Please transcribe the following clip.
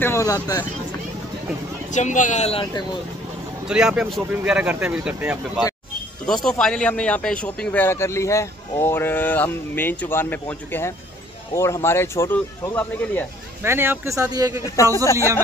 Mall आता है, चंबा का एलांटे मॉल। तो यहाँ पे हम शॉपिंग वगैरह करते हैं, फिर करते हैं अपने पास। तो दोस्तों फाइनली हमने यहाँ पे शॉपिंग वगैरह कर ली है और हम मेन चौगान में पहुँच चुके हैं। और हमारे छोटू आपने क्या लिया है? मैंने आपके साथ ये एक ट्राउजर लिया।